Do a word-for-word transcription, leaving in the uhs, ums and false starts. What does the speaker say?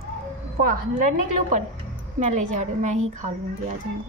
वाह, लड़ने के लिए ऊपर मैं ले जा रही हूँ, मैं ही खा लूँगी आज हमको।